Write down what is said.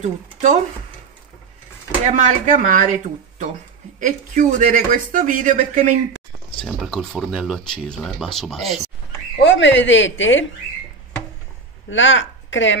Tutto e amalgamare tutto e chiudere questo video perché mi Sempre col fornello acceso, basso basso. Come vedete, la crema.